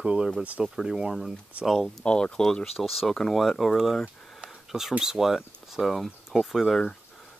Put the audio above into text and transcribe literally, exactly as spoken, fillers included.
Cooler, but it's still pretty warm, and it's all, all our clothes are still soaking wet over there, just from sweat. So hopefully they're